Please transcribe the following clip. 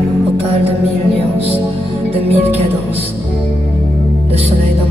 Opale de mille nuances, de mille cadences. Le soleil dans